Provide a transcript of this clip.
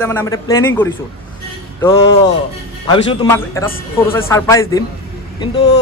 মানে আমি এটা প্লেনিং কৰিছোঁ, তো ভাবিছোঁ তোমাক এটা সৰু চাই ছাৰপ্ৰাইজ দিম, কিন্তু।